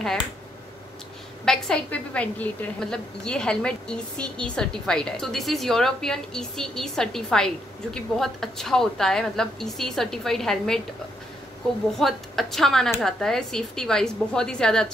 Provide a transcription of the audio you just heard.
है। Back side पे भी वेंटिलेटर है, मतलब ये helmet ECE certified है। So this is European ECE certified, जो कि बहुत अच्छा होता है। मतलब ECE certified helmet को बहुत अच्छा माना जाता है, सेफ्टी वाइज बहुत ही ज़्यादा।